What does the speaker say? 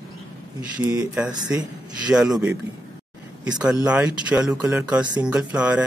ये ऐसे yellow baby, इसका light yellow colour का सिंगल फ्लावर है।